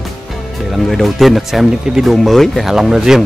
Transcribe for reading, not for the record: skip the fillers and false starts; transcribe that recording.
để là người đầu tiên được xem những cái video mới về Hạ Long nói riêng.